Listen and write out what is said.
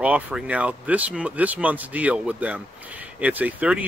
Offering now this month's deal with them. It's a 30